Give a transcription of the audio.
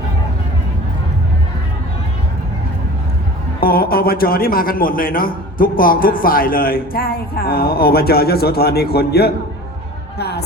อ๋ออบจนี่มากันหมดเลยเนาะทุกกองทุกฝ่ายเลย ใช่ค่ะ อ๋ออบจยโสธรนี่คนเยอะ ค่ะ